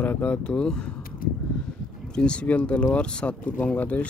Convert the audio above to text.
বারাকাতু। প্রিন্সিপাল দেলোয়ার, চাঁদপুর, বাংলাদেশ।